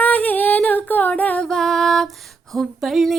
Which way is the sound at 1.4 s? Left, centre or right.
Centre.